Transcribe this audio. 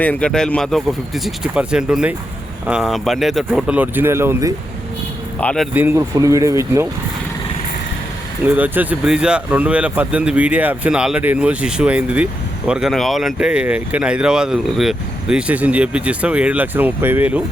వెనక టైర్లు మాత్రం ఒక 50-60% ఉన్నాయి. బండి అయితే టోటల్ ఒరిజినల్ ఉంది. ఆల్రెడీ దీని కూడా ఫుల్ వీడియో పెట్టినాం. ఇది వచ్చేసి Brezza 2018 VDI option, already NOC issue అయింది. ఇది ఎవరికైనా కావాలంటే ఇక్కడ హైదరాబాద్ రిజిస్ట్రేషన్ చేయించిస్తాం. 7,30,000.